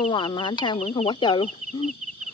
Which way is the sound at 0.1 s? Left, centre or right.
Centre.